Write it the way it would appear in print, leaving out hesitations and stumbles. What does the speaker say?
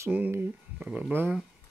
Blá blá blá.